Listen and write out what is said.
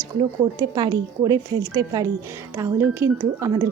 করতে পারি, করে ফেলতে পারি, তাহলেও কিন্তু আমাদের।